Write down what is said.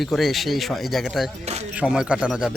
করে এসে এই জায়গাটায় সময় কাটানো যাবে।